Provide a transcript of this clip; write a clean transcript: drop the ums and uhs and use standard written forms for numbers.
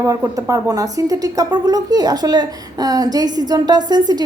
ব্যবহার করতে পারবো না। সিনথেটিক কাপড়গুলো কি আসলে যেই সিজনটা সেন্সিটিভ।